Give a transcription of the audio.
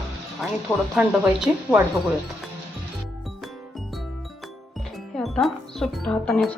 आणि थोडं थंड व्हायची वाट बघूयात. हे आता सुट्टा हाताने.